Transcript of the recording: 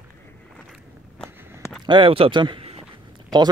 Hey, what's up, Tim? Paul's.